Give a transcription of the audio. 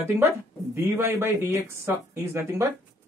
Nothing but dy by dx is nothing but